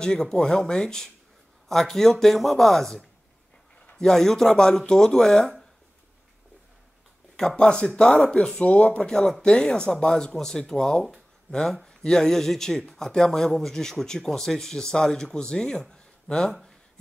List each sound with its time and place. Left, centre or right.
0.0 s speech: centre
7.3 s speech: centre
9.1 s speech: centre